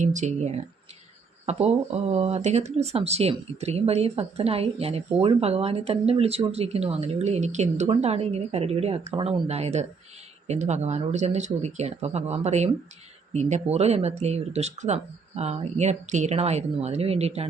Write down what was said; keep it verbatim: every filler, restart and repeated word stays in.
ചെയ്യുകയാണ്. അപ്പോൾ അദ്ദേഹത്തിനൊരു സംശയം, ഇത്രയും വലിയ ഭക്തനായി ഞാൻ എപ്പോഴും ഭഗവാനെ തന്നെ വിളിച്ചുകൊണ്ടിരിക്കുന്നു, അങ്ങനെയുള്ള എനിക്ക് എന്തുകൊണ്ടാണ് ഇങ്ങനെ കരടിയുടെ ആക്രമണം ഉണ്ടായത് എന്ന് ഭഗവാനോട് ചെന്ന് ചോദിക്കുകയാണ്. അപ്പോൾ ഭഗവാൻ പറയും, നിന്റെ പൂർവ്വജന്മത്തിലെ ഒരു ദുഷ്കൃതം ഇങ്ങനെ തീരണമായിരുന്നു, അതിനു വേണ്ടിയിട്ടാണ്.